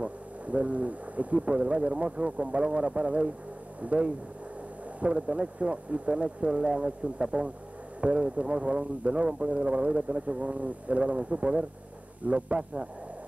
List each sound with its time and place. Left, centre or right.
0.0 s speech: right